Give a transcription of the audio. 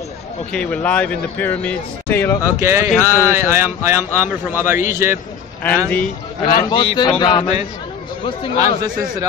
Okay, we're live in the pyramids. Say hello. Okay, hi, I am Amr from Upper Egypt. Andy from Raman. And this is.